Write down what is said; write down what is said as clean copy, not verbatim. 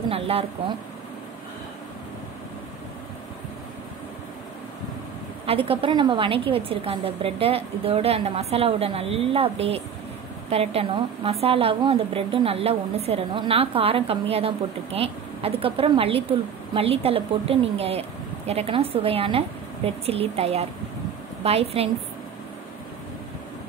நல்லாயிருக்கும். அதுக்கப்புறம் நம்ம வணக்கி வச்சுருக்க அந்த ப்ரெட்டை இதோட அந்த மசாலாவோட நல்லா அப்படியே பெரட்டணும். மசாலாவும் அந்த ப்ரெட்டும் நல்லா ஒன்று சேரணும். நான் காரம் கம்மியாக தான் போட்டிருக்கேன். அதுக்கப்புறம் மல்லித்தழை போட்டு நீங்கள் இறக்குனா சுவையான பிரெட் சில்லி தயார். Bye friends.